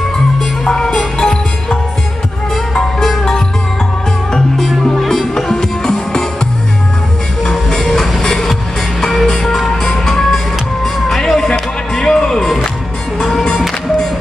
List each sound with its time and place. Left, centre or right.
0.4 s music: centre
2.5 s music: centre
7.4 s music: centre
11.5 s music: centre
12.3 s music: centre